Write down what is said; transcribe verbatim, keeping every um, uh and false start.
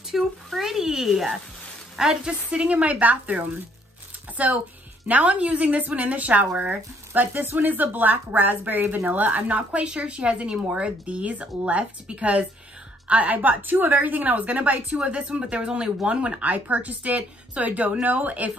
Too pretty. I had it just sitting in my bathroom. So now I'm using this one in the shower, but this one is a black raspberry vanilla. I'm not quite sure if she has any more of these left because I, I bought two of everything and I was gonna buy two of this one, but there was only one when I purchased it. So I don't know if